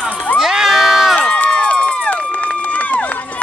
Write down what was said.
Yeah!